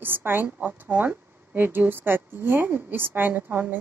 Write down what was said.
स्पाइनोथॉन reduce करती है। स्पाइनोथॉन।